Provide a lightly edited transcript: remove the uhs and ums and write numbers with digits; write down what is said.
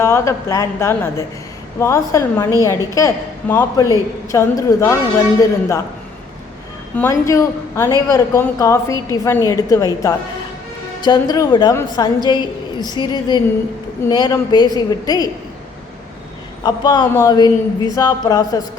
Plan தான் அது. வாசல் மணி அடிக்க மாப்பிள்ளை சந்துரு தான் வந்திருந்தான். மஞ்சு அனைவருக்கும் காஃபி, டிஃபன் எடுத்து வைத்தாள். சந்துருவிடம் சஞ்சய் சிறிது நேரம் பேசிவிட்டு அப்பா அம்மாவின் விசா ப்ராசஸ்.